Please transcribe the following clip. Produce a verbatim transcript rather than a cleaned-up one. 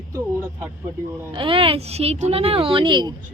তো ওরা third party, ওরা হ্যাঁ, সেই তুলনায় অনেক।